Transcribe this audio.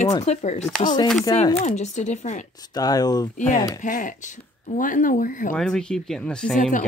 It's Clippers. It's the same guy. One, just a different style of patch. Patch. What in the world? Why do we keep getting the same guy?